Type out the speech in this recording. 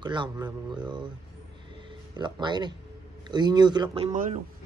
Cái lòng này mọi người ơi, cái lốc máy này y như cái lốc máy mới luôn.